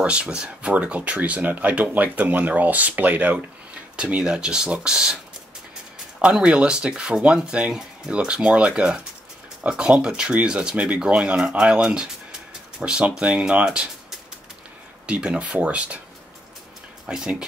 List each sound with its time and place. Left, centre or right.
0.0 s speech: centre
6.2 s speech: centre
15.0 s speech: centre
17.0 s speech: centre